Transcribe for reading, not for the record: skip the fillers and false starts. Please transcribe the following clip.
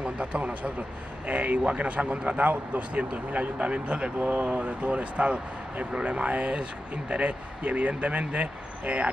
Contacto con nosotros, igual que nos han contratado 200.000 ayuntamientos de todo el estado. El problema es interés y evidentemente.